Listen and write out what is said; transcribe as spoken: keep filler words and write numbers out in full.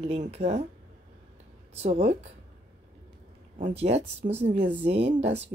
Linke zurück. Und jetzt müssen wir sehen, dass